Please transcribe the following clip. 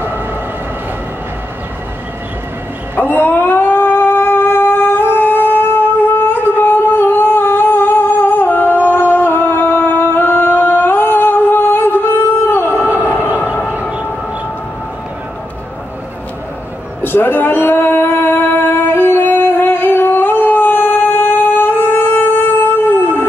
الله أكبر، الله أكبر. أشهد أن لا إله إلا الله.